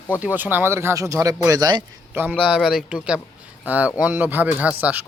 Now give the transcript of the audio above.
প্রতি বছর আমাদের ঘাসও ঝরে পড়ে যায়, তো আমরা এবার একটু অন্যভাবে ঘাস চাষ।